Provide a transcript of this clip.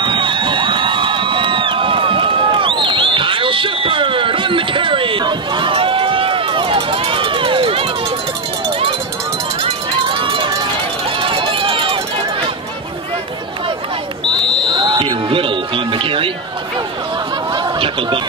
Kyle Shepard on the carry. Peter Whittle on the carry. Tackled by.